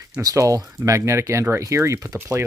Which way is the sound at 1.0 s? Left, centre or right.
Right.